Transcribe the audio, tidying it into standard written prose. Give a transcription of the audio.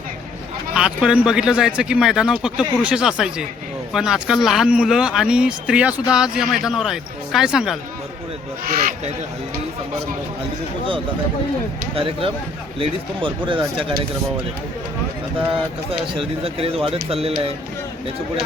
आजपर्यंत बघितलं जायचं की मैदानावर फक्त पुरुषच असायचे, पण आजकाल लहान मुलं आणि स्त्रिया सुद्धा आज या मैदानावर आहेत. काय सांगाल? भरपूर आहेत, भरपूर आहेत. काहीतरी हल्दी समारंभ, हल्दी कुंकूचा होता काहीतरी कार्यक्रम. लेडीज पण भरपूर आहेत आजच्या कार्यक्रमामध्ये. आता कसं शर्दीचा क्रेज वाढत चाललेला आहे, त्याच्यापुढे.